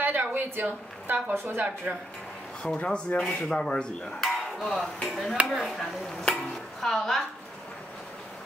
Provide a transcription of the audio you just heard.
来点味精，大火收下汁。好长时间没吃大盘鸡了。哦，原汁味儿的东西。好了。